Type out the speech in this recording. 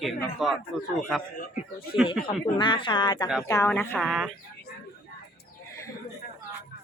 ก่งแล้วก็สู้ๆครับ โอเค ขอบคุณมากค่ะ จากพี่เก้านะคะ